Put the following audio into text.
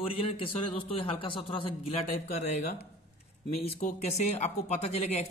Original केसर है दोस्तों, ये हल्का सा थोड़ा सा गीला टाइप का रहेगा। मैं इसको कैसे आपको पता चलेगा?